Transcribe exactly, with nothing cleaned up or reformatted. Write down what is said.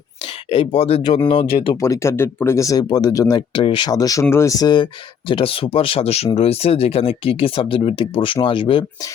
এই পদের জন্য যেহেতু পরীক্ষার ডেট পড়ে গেছে, এই পদের জন্য একটা সাজেশন রয়েছে, যেটা সুপার সাজেশন রয়েছে, যেখানে কি কি সাবজেক্ট ভিত্তিক প্রশ্ন আসবে।